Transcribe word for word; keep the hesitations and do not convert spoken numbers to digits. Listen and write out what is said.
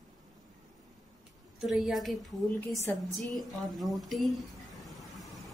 तुरैया के फूल की सब्जी और रोटी।